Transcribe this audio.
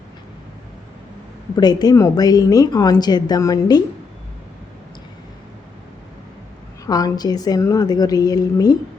ఇప్పుడైతే మొబైల్ని ఆన్ చేద్దామండి. ఆన్ చేశాను. అదిగో రియల్మీ.